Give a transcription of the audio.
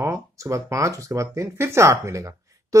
उसके बाद 5, उसके बाद 3, फिर से 8 मिलेगा। तो